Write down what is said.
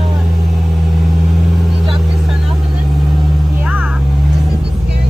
You dropped your son off in this? Yeah. This is the scariest.